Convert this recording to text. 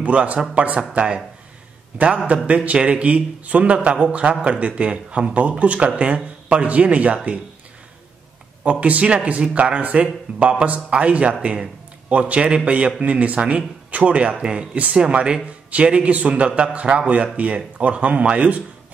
बुरा असर पड़ सकता है। दाग धब्बे चेहरे की सुंदरता को खराब कर देते हैं। हम बहुत कुछ करते हैं पर ये नहीं जाते और किसी ना किसी कारण से वापस आ ही जाते हैं और चेहरे पर ये अपनी निशानी छोड़ जाते हैं। इससे हमारे चेहरे की सुंदरता खराब हो जाती है और हम मायूस।